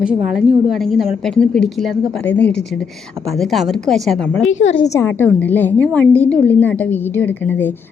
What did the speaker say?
പക്ഷെ വളഞ്ഞോടുവാണെങ്കിൽ നമ്മൾ പെട്ടെന്ന് പിടിക്കില്ല എന്നൊക്കെ പറയുന്നത് കേട്ടിട്ടുണ്ട്. അപ്പോൾ അതൊക്കെ അവർക്ക് വശാ. നമ്മളേക്ക് കുറച്ച് ചാട്ടം ഉണ്ടല്ലേ. ഞാൻ വണ്ടീന്റെ ഉള്ളിൽ നിന്നാട്ടോ വീഡിയോ എടുക്കണതേ.